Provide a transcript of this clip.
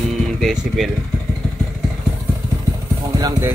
Decibel. Kung ilang